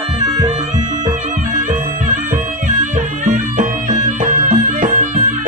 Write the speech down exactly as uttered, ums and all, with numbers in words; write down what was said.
(no speech)